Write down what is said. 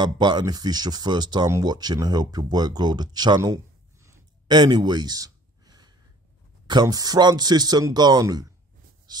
Button if it's your first time watching and help your boy grow the channel. Anyways, can Francis Ngannou